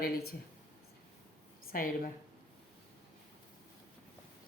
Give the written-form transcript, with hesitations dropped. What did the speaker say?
કરેલી છે સાઈડમાં.